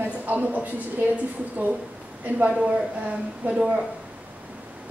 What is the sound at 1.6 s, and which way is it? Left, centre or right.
Speech, right.